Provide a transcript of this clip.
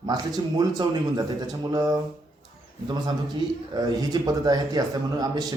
मासलीची मूळ चव निघून जाते. त्याच्यामुळं मी तुम्हाला सांगतो की ही जी पद्धत आहे ती असते म्हणून आम्ही.